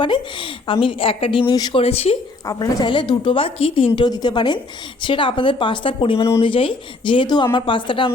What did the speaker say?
পারেন। আমি একটা ডিম ইউজ করেছি, আপনারা চাইলে দুটো বা কি তিনটেও দিতে পারেন, সেটা আপনাদের পাস্তার পরিমাণ অনুযায়ী। যেহেতু আমার পাস্তাটা।